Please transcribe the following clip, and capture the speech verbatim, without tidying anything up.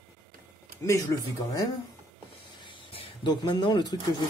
Mais je le fais quand même. Donc maintenant, le truc que je vais